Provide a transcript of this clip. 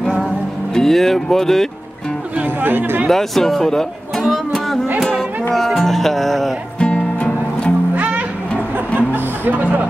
Yeah, buddy. Nice one for that.